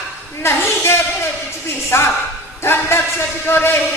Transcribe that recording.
નહીં દે ઘરે કુછ ભી સાથ. ઠંડક સે ઠિઠોરે.